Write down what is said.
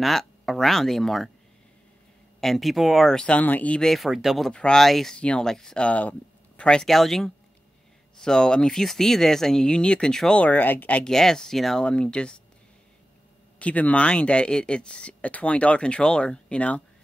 Not around anymore. And people are selling on eBay for double the price, you know, like price gouging. So, I mean, if you see this and you need a controller, I guess, you know, I mean, just keep in mind that it's a $20 controller, you know.